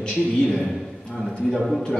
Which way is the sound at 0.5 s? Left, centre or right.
Centre.